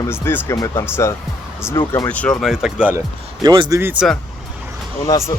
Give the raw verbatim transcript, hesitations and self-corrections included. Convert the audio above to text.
З дисками, там вся, з люками чорна і так далі. І ось дивіться, у нас.